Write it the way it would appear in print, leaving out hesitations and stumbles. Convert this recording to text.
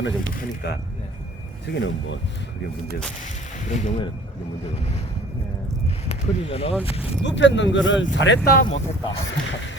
어느 정도 하니까 저기는 뭐 크게 문제가, 그런 경우에는 크게 문제가 없는. 네. 그러면은 눕혔는 거를 잘했다 못했다?